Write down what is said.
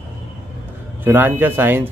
चुनांचे science.